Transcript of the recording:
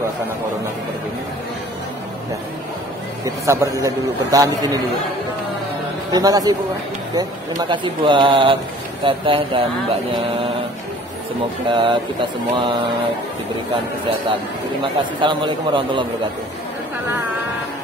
Suasana corona seperti ini. Ya, kita sabar saja dulu, bertahan di sini dulu. Terima kasih, Bu. Oke, terima kasih buat Teteh dan mbaknya. Semoga kita semua diberikan kesehatan. Terima kasih. Assalamualaikum warahmatullahi wabarakatuh. Salam.